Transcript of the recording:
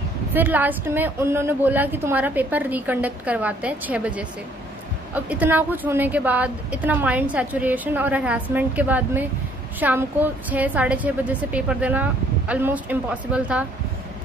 फिर लास्ट में उन्होंने बोला कि तुम्हारा पेपर रिकंडक्ट करवाते हैं 6 बजे से। अब इतना कुछ होने के बाद, इतना माइंड सैचुरेशन और हरासमेंट के बाद में शाम को 6, 6:30 बजे से पेपर देना ऑलमोस्ट इम्पॉसिबल था।